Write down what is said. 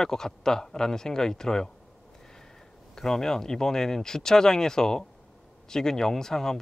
것 같다라는 생각이 들어요. 그러면 이번에는 주차장에서 찍은 영상 한번.